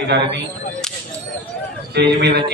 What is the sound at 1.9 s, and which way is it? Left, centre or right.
Speech, right.